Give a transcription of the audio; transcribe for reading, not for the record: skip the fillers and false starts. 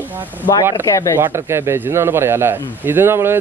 Water cabbage. Water cabbage എന്നാണ് പറയാ അല്ലേ? ഇത് നമ്മൾ